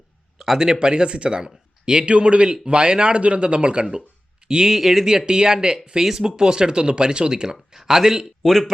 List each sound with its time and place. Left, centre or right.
0.3 s a sound: centre
0.6 s speech: centre
4.4 s speech: centre
4.7 s speech: centre
5.0 s speech: centre
7.5 s speech: centre
8.4 s a man's voice: centre